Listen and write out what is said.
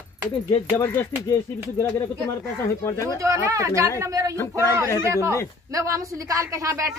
लेकिन जबरदस्ती जेसीबी से गिरा गिरा के तुम्हारे पैसा वहीं पहुंच जाएगा। जो ना जाते ना मेरा यू फोड़ो, मैं वहां से निकाल के यहाँ बैठा।